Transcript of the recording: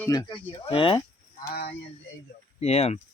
હે? એમ.